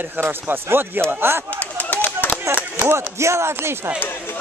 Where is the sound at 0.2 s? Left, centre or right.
Right.